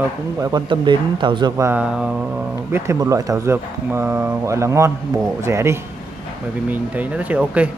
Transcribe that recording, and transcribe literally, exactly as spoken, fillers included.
Cũng gọi quan tâm đến thảo dược và biết thêm một loại thảo dược mà gọi là ngon, bổ, rẻ đi, bởi vì mình thấy nó rất là ok.